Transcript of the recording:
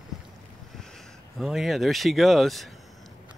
Oh yeah, there she goes.